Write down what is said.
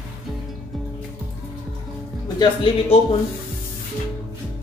We just leave it open.